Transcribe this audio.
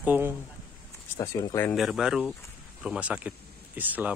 Stasiun Klender Baru, Rumah Sakit Islam.